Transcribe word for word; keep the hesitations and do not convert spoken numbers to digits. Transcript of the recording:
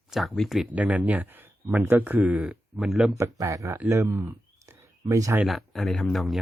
จากวิกฤตดังนั้นเนี่ยมันก็คือมันเริ่มแปลกๆละเริ่ม ไม่ใช่ละอะไรทำนองนี้